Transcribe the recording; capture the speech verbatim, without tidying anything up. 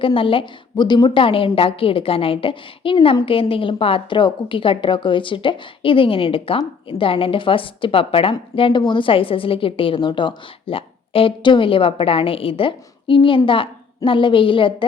നല്ല ബുദ്ധിമുട്ടാണ് ഉണ്ടാക്കിയെടുക്കാനായിട്ട്. ഇനി നമുക്ക് എന്തെങ്കിലും പാത്രമോ കുക്കി കട്ടറോ ഒക്കെ വെച്ചിട്ട് ഇതിങ്ങനെ എടുക്കാം. ഇതാണ് എന്റെ ഫസ്റ്റ് പപ്പടം. രണ്ട് മൂന്ന് സൈസസിൽ കിട്ടിയിരുന്നു കേട്ടോ. അല്ല, ഏറ്റവും വലിയ പപ്പടമാണ് ഇത്. ഇനി എന്താ, നല്ല വെയിലത്ത്.